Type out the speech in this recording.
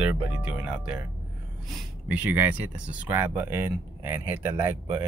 Everybody doing out there? Make sure you guys hit the subscribe button and hit the like button.